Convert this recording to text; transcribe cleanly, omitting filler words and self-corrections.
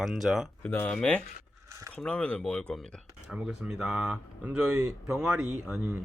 완자, 그 다음에 컵라면을 먹을 겁니다. 잘 먹겠습니다. 먼저 이 병아리, 아니.